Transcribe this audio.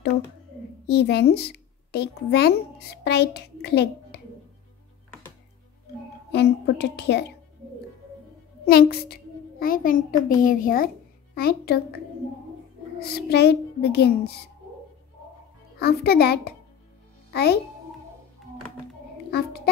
To events, take when sprite clicked and put it here. Next, I went to behavior. I took sprite begins. After that,